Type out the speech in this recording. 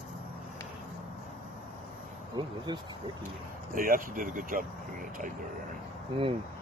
Oh, this is tricky. They actually did a good job of putting it tight there, Aaron.